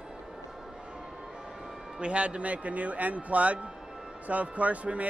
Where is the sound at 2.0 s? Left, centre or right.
Right.